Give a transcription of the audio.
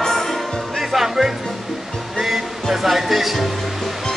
Please, I'm going to read the citation.